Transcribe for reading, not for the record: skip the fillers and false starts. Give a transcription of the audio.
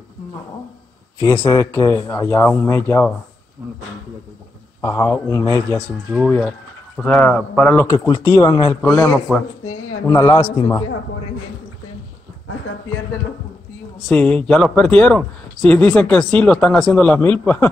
No. Fíjese de que allá un mes ya va. Ajá, un mes ya sin lluvia. O sea, para los que cultivan es el problema, pues. Usted, una lástima. No se queja, pobre gente, usted hasta pierde los cultivos. Sí, ya los perdieron. Sí, dicen que sí lo están haciendo las milpas.